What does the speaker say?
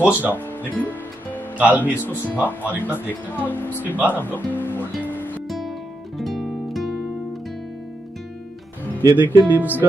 सोच रहा हूँ, लेकिन कल भी इसको सुबह और एक बार देख लेंगे, उसके बाद हम लोग मोड़ लेंगे। ये देखिए लीव्स का।